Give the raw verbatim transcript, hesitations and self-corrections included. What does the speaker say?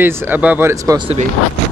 Above what it's supposed to be.